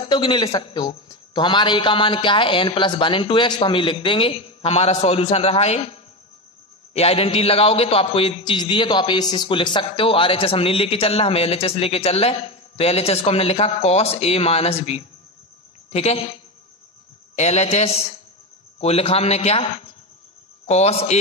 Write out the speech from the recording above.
सकते हो कि नहीं लिख सकते हो? तो हमारे ए का मान क्या है, n plus 1 into x, तो हम ये लिख देंगे, हमारा सॉल्यूशन रहा है। ये आइडेंटिटी लगाओगे तो आपको ये चीज दी है, तो आप इसको लिख सकते हो। RHS हम नहीं लेके चल रहे, हम LHS लेके चल रहे हैं। तो LHS को हमने लिखा cos A minus B, ठीक है। LHS को लिखा हमने क्या, कॉस ए।